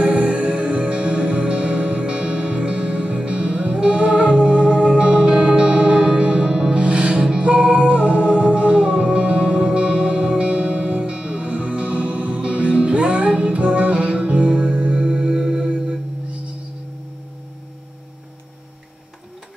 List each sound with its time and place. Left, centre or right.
0.0 s music: right
6.8 s music: right
7.5 s music: centre
8.0 s music: right
15.5 s singing bowl: centre